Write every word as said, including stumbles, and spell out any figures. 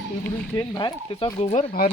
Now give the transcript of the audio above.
इकडून शेण बाहेर, त्याचा गोबर बाहेर.